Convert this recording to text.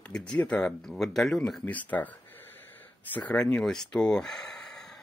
Где-то в отдаленных местах сохранилось то.